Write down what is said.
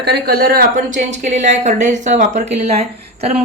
प्रकारे कलर आपण चेंज केलेला आहे, करडईचा वापर केलेला आहे. तर.